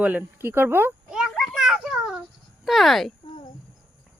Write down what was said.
বলেন কি করব? তাই?